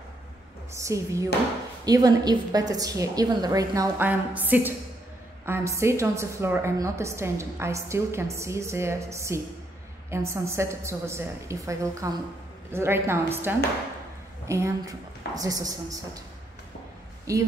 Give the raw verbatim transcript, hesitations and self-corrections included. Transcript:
Sea view. Even if but it's here, even right now I am sit. I'm sit on the floor, I'm not standing. I still can see the sea and sunset it's over there. If I will come right now, I stand, and this is sunset. Even